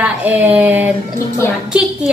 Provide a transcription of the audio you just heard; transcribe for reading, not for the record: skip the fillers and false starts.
And Kikiam.